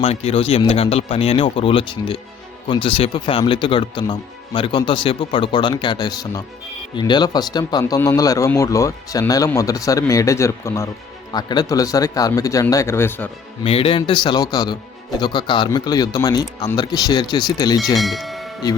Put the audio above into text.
మనకి ఈరోజు 8 గంటల పని అని ఒక రూల్ వచ్చింది. కొంచెంసేపు ఫ్యామిలీతో గడుపుతున్నాం, మరికొంతసేపు పడుకోవడానికి కేటాయిస్తున్నాం. ఇండియాలో ఫస్ట్ టైం 1923లో చెన్నైలో మొదటిసారి మేడే జరుపుకున్నారు. అక్కడే తొలిసారి కార్మిక జెండా ఎగరవేశారు. మేడే అంటే సెలవు కాదు, ఇదొక కార్మికుల యుద్ధమని అందరికీ షేర్ చేసి తెలియజేయండి. ఈ